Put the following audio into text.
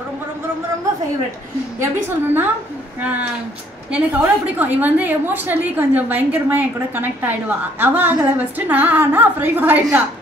ரொம்ப ரொம்ப ரொம்ப ரொம்ப ஃபேவரட். எப்படி சொல்லணும்னா எனக்கு அவ்வளோ பிடிக்கும். இவ வந்து எமோஷ்னலி கொஞ்சம் பயங்கரமாக என் கூட கனெக்ட் ஆகிடுவா. அவ ஆகலை ஃபஸ்ட்டு, நான் ஆனால் அப்புறம் இவ ஆகிட்டா.